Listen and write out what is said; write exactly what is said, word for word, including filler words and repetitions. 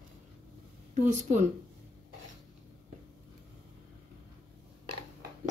Two spoon.